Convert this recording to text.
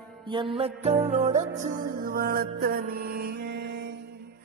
என்ன கண்ணோடச்சு வளர்த்த நீயே.